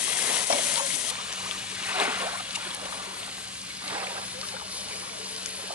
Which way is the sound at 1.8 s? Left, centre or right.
Centre.